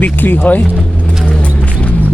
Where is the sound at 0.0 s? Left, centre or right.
Left.